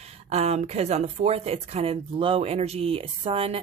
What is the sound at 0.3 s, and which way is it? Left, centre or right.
Speech, right.